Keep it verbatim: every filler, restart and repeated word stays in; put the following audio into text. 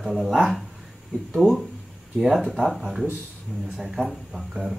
Atau lelah, itu dia tetap harus menyelesaikan pekerjaan.